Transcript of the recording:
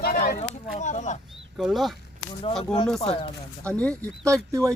कळलं? हा घोणस आहे आणि इकता ॲक्टिव्ह आहे.